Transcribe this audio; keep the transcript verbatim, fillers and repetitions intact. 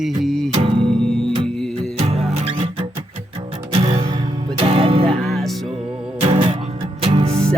Padanaso.